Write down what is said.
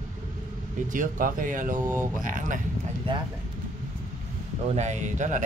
Phía trước có cái logo của hãng này, Adidas này. Đôi này rất là đẹp.